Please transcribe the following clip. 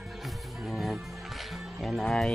Ayan. Yan ay.